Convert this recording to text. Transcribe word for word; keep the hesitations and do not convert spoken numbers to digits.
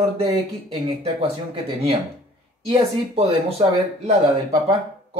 De x en esta ecuación que teníamos. Y así podemos saber la edad del papá.